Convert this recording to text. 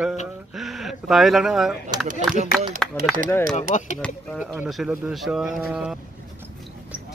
Tayo lang na, ano sila eh. Ano sila dun sa.